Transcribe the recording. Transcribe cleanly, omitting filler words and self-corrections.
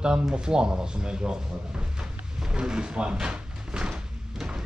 Ten mufloną va sumedžiot. Va ten. Irgi Ispanija.